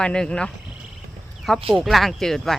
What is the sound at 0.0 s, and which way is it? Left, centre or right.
Speech, centre.